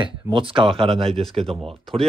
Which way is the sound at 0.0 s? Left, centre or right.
Centre.